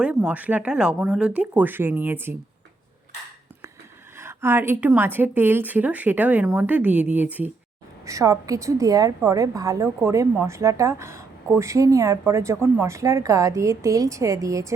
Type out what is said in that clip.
মশলাটা লবণ হলুদ দিয়ে কষিয়ে নিয়েছি। আর একটু মাছের তেল ছিল, সেটাও এর মধ্যে দিয়ে দিয়েছি। সব কিছু দেওয়ার পরে ভালো করে মশলাটা কষিয়ে নেওয়ার পরে যখন মশলার গা দিয়ে তেল ছেড়ে দিয়েছে।